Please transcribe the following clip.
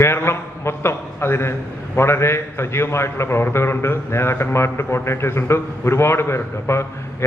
കേരളം മൊത്തം അതിന് വളരെ സജീവമായിട്ടുള്ള പ്രവർത്തകരുണ്ട്, നേതാക്കന്മാരുണ്ട്, കോർഡിനേറ്റേഴ്സ് ഉണ്ട്, ഒരുപാട് പേരുണ്ട്. അപ്പോൾ